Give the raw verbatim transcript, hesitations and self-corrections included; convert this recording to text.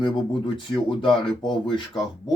Будуть ці удари по вишках.